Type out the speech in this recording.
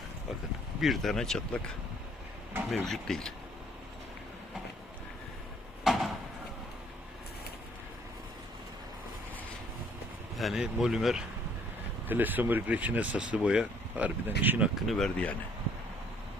Bakın bir tane çatlak mevcut değil. Yani Molimer elastomerik reçine esaslı boya harbiden işin hakkını verdi yani.